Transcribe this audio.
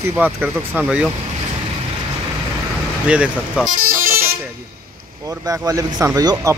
की बात करें तो किसान भाइयों ये देख सकते हो आप 90 पैसे है जी। और बैक वाले भी किसान भाइयों।